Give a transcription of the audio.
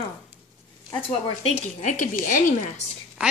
That's what we're thinking. It could be any mask.